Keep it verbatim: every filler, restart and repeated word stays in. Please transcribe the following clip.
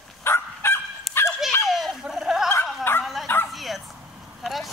Супер! Браво! Молодец! Хорошо.